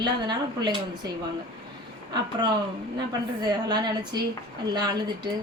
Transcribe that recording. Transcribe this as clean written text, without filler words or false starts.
இல்லாத நேரம் பிள்ளைங்க வந்து செய்வாங்க. அப்புறம் என்ன பண்ணுறது, அதெல்லாம் நினச்சி எல்லாம் அழுதுட்டு.